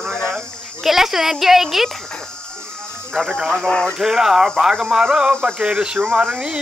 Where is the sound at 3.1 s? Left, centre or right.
Centre.